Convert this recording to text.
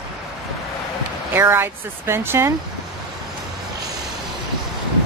Air ride suspension.